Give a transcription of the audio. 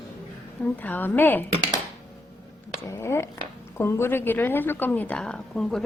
그런 다음에 이제 공그르기를 해줄 겁니다.